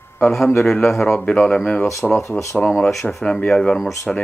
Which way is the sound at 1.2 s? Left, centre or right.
Left.